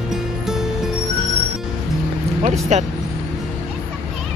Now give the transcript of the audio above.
What is that?